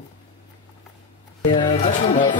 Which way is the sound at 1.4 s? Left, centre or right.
Centre.